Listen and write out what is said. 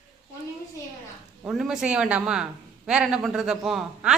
ஒன்றுமே செய்ய வேணாம். ஒன்றுமே செய்ய வேண்டாமா? வேற என்ன பண்ணுறது அப்போ?